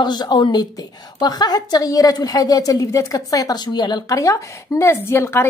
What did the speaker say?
En été. واخا هاد التغييرات والحداثة اللي بدات كتسيطر شوية على القرية، الناس ديال القرية.